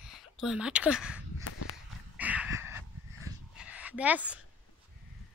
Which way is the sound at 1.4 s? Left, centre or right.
Left.